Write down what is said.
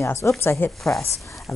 Oops, I hit press.